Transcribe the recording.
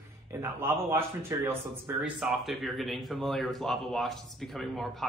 In that lava wash material, so it's very soft. If you're getting familiar with lava wash, it's becoming more popular.